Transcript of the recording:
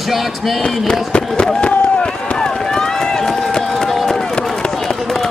Jacques Main yesterday. Johnny Bell.